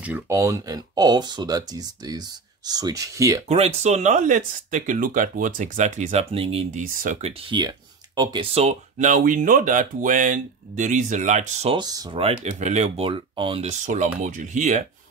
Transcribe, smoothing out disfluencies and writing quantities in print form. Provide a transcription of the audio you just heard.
On and off, so that is this switch here. Great, so now let's take a look at what exactly is happening in this circuit here. Okay, so now we know that when there is a light source, right, available on the solar module here,